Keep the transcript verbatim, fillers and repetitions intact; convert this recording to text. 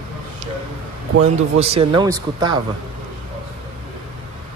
Quando você não escutava?